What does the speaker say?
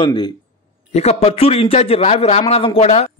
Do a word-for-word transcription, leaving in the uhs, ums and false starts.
ఇక పర్చూరు ఇన్ఛార్జి రావి రామనాథం కూడా.